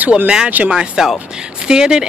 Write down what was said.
To imagine myself standing.